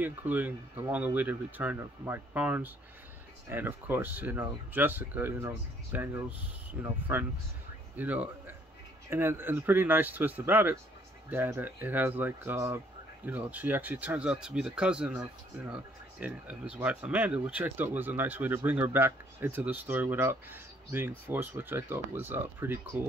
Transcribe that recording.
Including the long-awaited return of Mike Barnes, and of course, you know, Jessica, you know, Daniel's, you know, friend, you know, and a pretty nice twist about it that it has like, you know, she actually turns out to be the cousin of, you know, of his wife Amanda, which I thought was a nice way to bring her back into the story without being forced, which I thought was pretty cool.